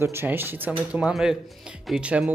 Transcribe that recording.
Do części, co my tu mamy i czemu.